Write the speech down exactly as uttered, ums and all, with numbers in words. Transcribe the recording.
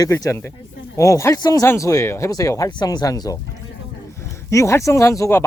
네 글자인데? 어, 활성산소예요. 해보세요. 활성산소. 이 활성산소가.